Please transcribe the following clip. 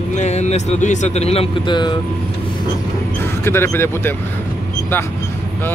Ne străduim să terminăm cât de repede putem. Da.